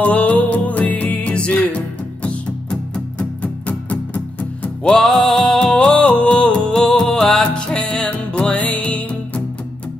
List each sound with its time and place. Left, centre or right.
0.0 s music: centre
4.9 s music: centre